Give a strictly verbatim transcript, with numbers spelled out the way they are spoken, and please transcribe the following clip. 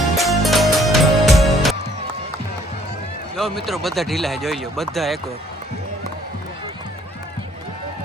જો મિત્રો, બધા ઢીલા છે, જોઈ લ્યો બધા એક એક.